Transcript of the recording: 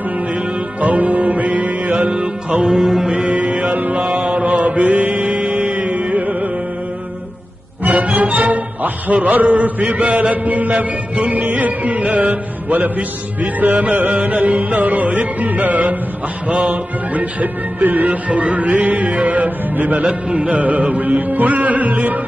القومية القومية العربية. أحرار في بلدنا في دنيتنا، ولا فيش في زمانا إلا رايتنا. أحرار ونحب الحرية لبلدنا والكل.